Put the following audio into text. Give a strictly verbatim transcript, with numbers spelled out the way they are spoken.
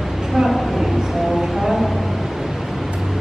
Truck, please, all truck.